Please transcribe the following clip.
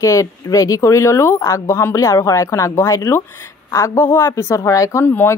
Ready কৰি ল'লোঁ আগবঢ়াম বুলি আৰু শৰাইখন আগবঢ়াই দিলোঁ। আগবঢ়োৱাৰ পিছত শৰাইখন মই।